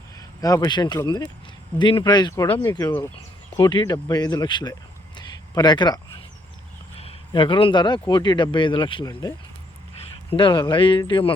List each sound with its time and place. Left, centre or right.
0.2 s speech: centre
7.0 s speech: left
10.3 s speech: centre